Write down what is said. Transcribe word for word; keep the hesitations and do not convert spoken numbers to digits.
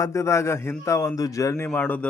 ಮಧ್ಯದಾಗ ಇಂಥ ಒಂದು ಜರ್ನಿ ಮಾಡೋದು.